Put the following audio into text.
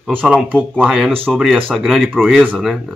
Vamos falar um pouco com a Rayane sobre essa grande proeza, né?